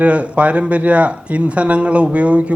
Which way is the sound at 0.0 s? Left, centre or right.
Right.